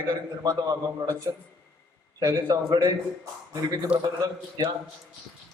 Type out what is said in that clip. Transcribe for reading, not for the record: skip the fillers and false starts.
कार्यकारी निर्माता, वाघोबा प्रोडक्शन. शैलेश अवघडे, निर्मिती प्रबंधक या.